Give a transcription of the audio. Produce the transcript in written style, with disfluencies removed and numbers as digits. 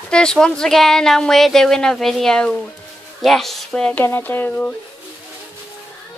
This once again, and we're doing a video. Yes, we're gonna do.